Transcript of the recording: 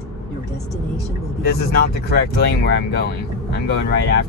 Your destination will be This is not the correct lane where I'm going. I'm going right after.